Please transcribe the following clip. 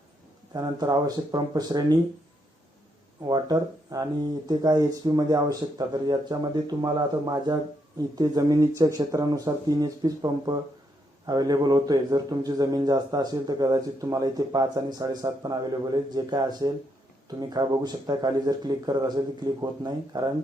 त्यानंतर आवश्यक पंप श्रेणी वॉटर आणि इथे काय HPमध्ये आवश्यकता, तर याच्यामध्ये तुम्हाला आता माझ्या इथे जमिनीच्या क्षेत्रानुसार 3 HPच पंप अवेलेबल होतोय. जर तुमची जमीन जास्त असेल तर कदाचित तुम्हाला इथे 5 आणि 7.5 पण अवेलेबल आहे. जे काय असेल तुम्ही काय बघू शकता. खाली जर क्लिक करत असेल तर क्लिक होत नाही, कारण.